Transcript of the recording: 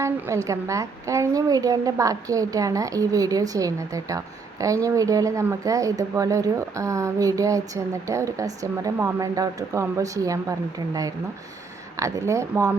Welcome back. കഴിഞ്ഞ വീഡിയോന്റെ ബാക്കിയായിട്ടാണ് ഈ video ചെയ്യുന്നത് കേട്ടോ. കഴിഞ്ഞ വീഡിയോയിൽ നമുക്ക് ഇതുപോലൊരു വീഡിയോ അയച്ചു തന്നിട്ട് ഒരു customer mom and daughter combo ചെയ്യാൻ പറഞ്ഞിട്ടുണ്ടായിരുന്നു. അതിൽ മോം